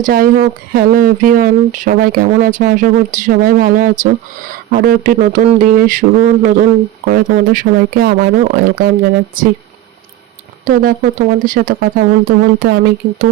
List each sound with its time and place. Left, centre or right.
0.0 s speech: right
11.4 s speech: right